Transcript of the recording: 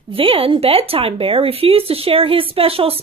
Then Bedtime Bear refused to share his special